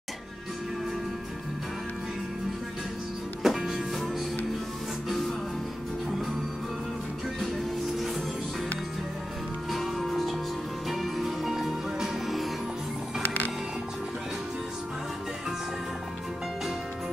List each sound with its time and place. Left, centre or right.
3.4 s music: centre
8.0 s music: centre
9.7 s music: centre
13.2 s music: left